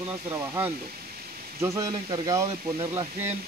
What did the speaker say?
Trabajando. Yo soy el encargado de poner la gente.